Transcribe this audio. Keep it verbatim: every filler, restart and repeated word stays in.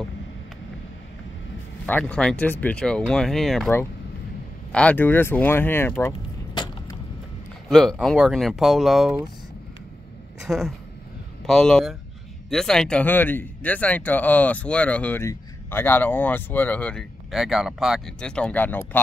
I can crank this bitch up with one hand, bro. I do this with one hand, bro. Look, I'm working in polos. Polo. This ain't the hoodie. This ain't the uh sweater hoodie. I got an orange sweater hoodie. That got a pocket. This don't got no pocket.